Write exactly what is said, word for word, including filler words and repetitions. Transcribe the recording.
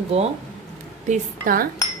Go, pista.